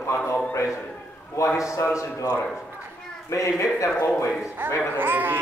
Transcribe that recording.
Upon all present, who are his sons and daughters. May he make them always, wherever they may be.